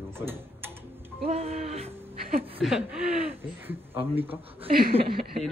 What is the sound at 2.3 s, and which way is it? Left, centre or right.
Speech, right.